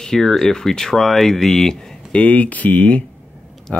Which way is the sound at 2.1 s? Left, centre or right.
Left.